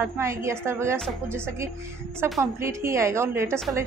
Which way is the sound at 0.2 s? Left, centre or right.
Centre.